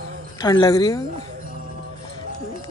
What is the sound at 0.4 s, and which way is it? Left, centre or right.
Speech, centre.